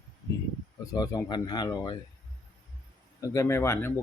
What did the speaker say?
นี่ พ.ศ. 2500 ตั้งแต่แม่บ้านยังบ่